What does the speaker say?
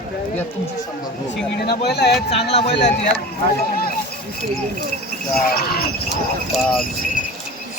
या तुमचे 100. शिंगडीना बैल आहे, चांगला बैल आहे. 4, 5.